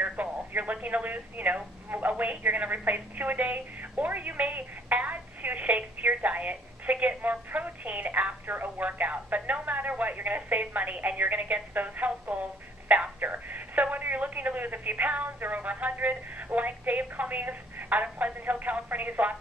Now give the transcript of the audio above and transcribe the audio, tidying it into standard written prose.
Your goal. If you're looking to lose, a weight, you're going to replace 2 a day, or you may add 2 shakes to your diet to get more protein after a workout. But no matter what, you're going to save money and you're going to get to those health goals faster. So whether you're looking to lose a few pounds or over 100, like Dave Cummings out of Pleasant Hill, California, who's lost